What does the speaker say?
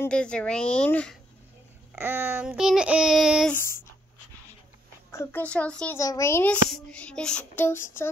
There's the rain. Rain is Coco see the rain is still.